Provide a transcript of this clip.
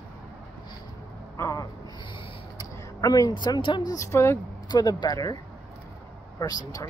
I mean, sometimes it's for the better, or sometimes.